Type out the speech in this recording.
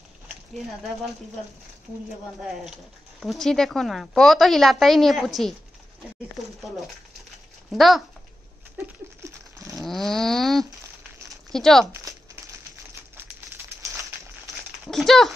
ये ना डबल टिबल पूड़िया बांधा है तो। पूछी देखो ना, पो तो हिलाता ही नहीं है पूछी। इसको भी खोलो। दो। खींचो, खींचो।